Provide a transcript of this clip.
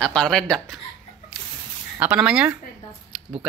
Apa red dot? Apa namanya? Red dot. Bukan.